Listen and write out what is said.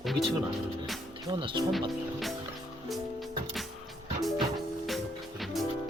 공기층을 만들어줘요. 태어나서 처음 봤다. 이렇게. 그리고.